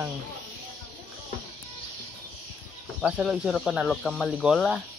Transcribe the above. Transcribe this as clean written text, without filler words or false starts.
Masa lo isuro ko nalokka melli golla.